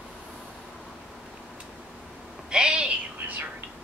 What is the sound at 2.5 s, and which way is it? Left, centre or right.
Owl, centre.